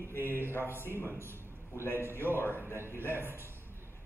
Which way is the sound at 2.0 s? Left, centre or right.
Right.